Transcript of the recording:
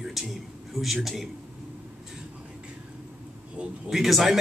Your team. Who's your team? Hold Because I